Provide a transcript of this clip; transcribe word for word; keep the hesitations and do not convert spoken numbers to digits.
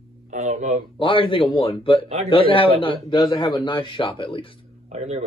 I don't know. Well, I can think of one, but does it I can think of a have a ni- does it have a nice shop at least? I can think of